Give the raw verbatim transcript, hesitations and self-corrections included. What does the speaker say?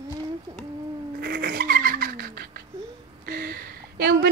Yang